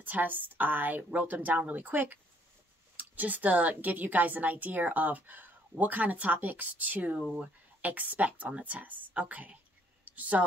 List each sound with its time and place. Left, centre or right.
0.0 s a woman's voice: right